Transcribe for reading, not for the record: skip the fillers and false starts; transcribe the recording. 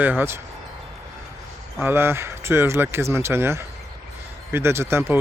Jechać, ale czuję już lekkie zmęczenie. Widać, że tempo.